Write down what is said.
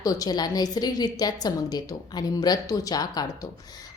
त्वचेला नैसर्गिकरित्या चमक देतो आणि मृत त्वचा काढतो.